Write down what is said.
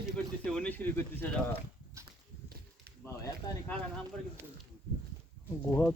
শুরু করতেছে, উনি শুরু করতেছে। বাবা, এত খারাপ নাম্বার কিন্তু। গুহা।